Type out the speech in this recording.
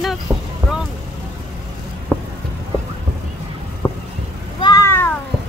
No, wrong. Wow.